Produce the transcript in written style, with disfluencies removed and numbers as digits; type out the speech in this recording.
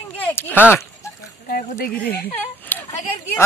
हाँ। काय को देगी रे? अगर गिर।